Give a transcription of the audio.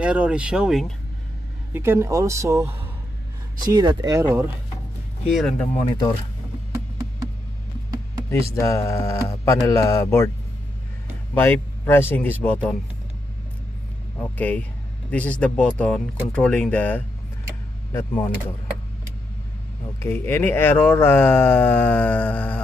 Error is showing, you can also see that error here on the monitor. This is the panel board by pressing this button. Okay, this is the button controlling that monitor. Okay, any error.